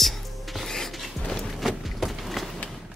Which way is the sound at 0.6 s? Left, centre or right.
Centre.